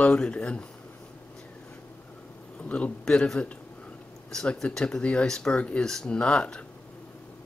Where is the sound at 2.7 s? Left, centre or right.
Centre.